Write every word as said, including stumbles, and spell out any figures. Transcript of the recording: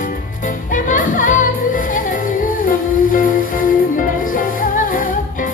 And my heart is and you. You better shape up.